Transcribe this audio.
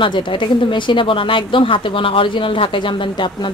যেটা, এটা কিন্তু মেশিনে বোনা না, একদম হাতে বোনা অরিজিনাল ঢাকাই জামদানিটা আপনার।